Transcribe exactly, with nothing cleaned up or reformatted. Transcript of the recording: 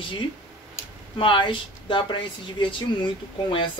Mas dá pra gente se divertir muito com essa.